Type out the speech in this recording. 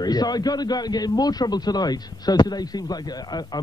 So I got to go out and get in more trouble tonight. So today seems like I'm